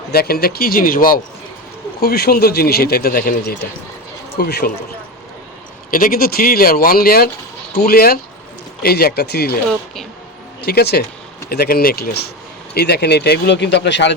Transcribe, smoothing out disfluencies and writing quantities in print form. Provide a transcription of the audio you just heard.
দেখেন এটা কি জিনিস, ওয়াও, খুবই সুন্দর জিনিস এটা। এটা দেখেন, এই যে এটা খুবই সুন্দর। এটা কিন্তু 3 layer, 1 layer, 2 layer, এই যে একটা 3 লেয়ার। ওকে, ঠিক আছে। এই দেখেন নেকলেস, এই দেখেন এটা, এগুলো কিন্তু আপনার সাড়ে